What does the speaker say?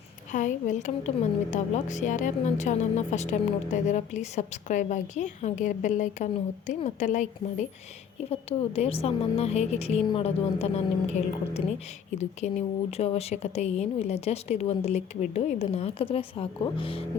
Hi, welcome to Manvitha vlogs. ಯಾರ್ಯಾರು ನನ್ನ ಚಾನಲ್ನ ಫಸ್ಟ್ ಟೈಮ್ ನೋಡ್ತಾ ಇದ್ದೀರಾ, ಪ್ಲೀಸ್ ಸಬ್ಸ್ಕ್ರೈಬ್ ಆಗಿ, ಹಾಗೆ ಬೆಲ್ಲೈಕನ್ನು ಒತ್ತಿ ಮತ್ತು ಲೈಕ್ ಮಾಡಿ. ಇವತ್ತು ದೇವ್ರ ಸಾಮಾನನ್ನ ಹೇಗೆ ಕ್ಲೀನ್ ಮಾಡೋದು ಅಂತ ನಾನು ನಿಮ್ಗೆ ಹೇಳ್ಕೊಡ್ತೀನಿ. ಇದಕ್ಕೆ ನೀವು ಉಜ್ಜೋ ಅವಶ್ಯಕತೆ ಏನೂ ಇಲ್ಲ. ಜಸ್ಟ್ ಇದು ಒಂದು ಲಿಕ್ವಿಡ್ಡು, ಇದನ್ನು ಹಾಕಿದ್ರೆ ಸಾಕು.